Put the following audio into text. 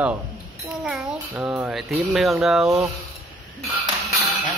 Đây này. Rồi, thím Hương đâu?